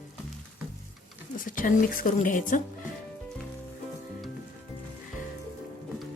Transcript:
असं छान मिक्स करून घ्यायचं.